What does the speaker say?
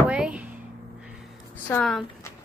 Some.